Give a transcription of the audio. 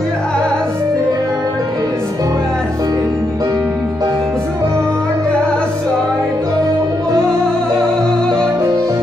As there is breath in me, as long as I go on.